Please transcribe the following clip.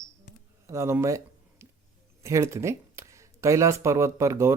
ನಾನೊಮ್ಮೆ ಹೇಳ್ತೀನಿ. ಕೈಲಾಸ್ ಪರ್ವತ್ ಪರ್.